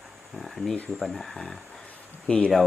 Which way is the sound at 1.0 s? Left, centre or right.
Centre.